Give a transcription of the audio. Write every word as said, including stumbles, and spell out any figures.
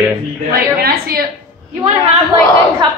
Wait, can I see it? You wanna have like a cup?